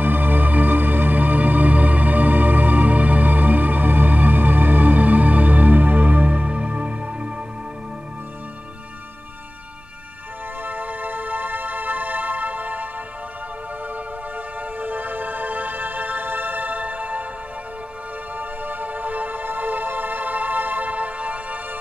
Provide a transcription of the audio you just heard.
(no speech)